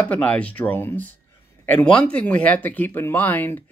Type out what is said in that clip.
Weaponized drones. And one thing we have to keep in mind